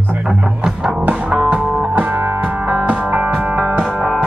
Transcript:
Say power.